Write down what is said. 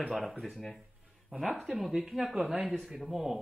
れば楽ですね。なくてもできなくはないんですけども、